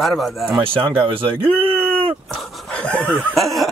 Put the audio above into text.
About that. And my sound guy was like, yeah!